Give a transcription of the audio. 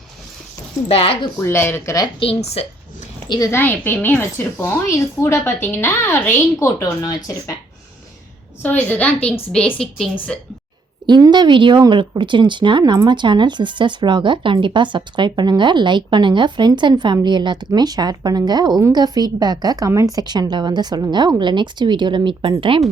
பேகுக்குள்ளே இருக்கிற திங்ஸு இதுதான் எப்பயுமே வச்சுருப்போம். இது கூட பார்த்திங்கன்னா ரெயின் கோட் ஒன்று வச்சுருப்பேன். ஸோ இதுதான் திங்ஸ், பேசிக் திங்ஸு. இந்த வீடியோ உங்களுக்கு பிடிச்சிருந்துச்சின்னா நம்ம சேனல் சிஸ்டர்ஸ் vlog-ஐ கண்டிப்பாக சப்ஸ்கிரைப் பண்ணுங்கள், லைக் பண்ணுங்கள், friends and family எல்லாத்துக்குமே ஷேர் பண்ணுங்கள். உங்கள் ஃபீட்பேக்கை கமெண்ட் செக்ஷனில் வந்து சொல்லுங்கள். உங்களை நெக்ஸ்ட் வீடியோவில் மீட் பண்ணுறேன்.